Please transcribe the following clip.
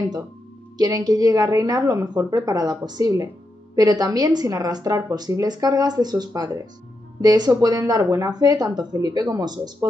Quieren que llegue a reinar lo mejor preparada posible, pero también sin arrastrar posibles cargas de sus padres. De eso pueden dar buena fe tanto Felipe como su esposa.